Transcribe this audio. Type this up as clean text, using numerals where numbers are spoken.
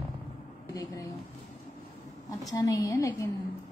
देख रही हूँ, अच्छा नहीं है लेकिन।